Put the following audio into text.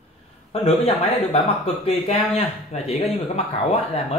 Hơn nữa cái dòng máy này được bảo mật cực kỳ cao nha, là chỉ có những người có mật khẩu á, là mới.